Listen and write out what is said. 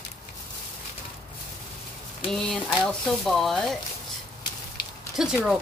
And I also bought Tootsie Roll